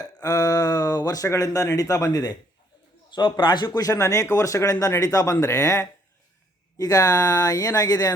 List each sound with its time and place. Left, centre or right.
0.0 s a sound: left
1.3 s speech: left
2.0 s a man's voice: left
3.1 s a man's voice: left
3.7 s speech: left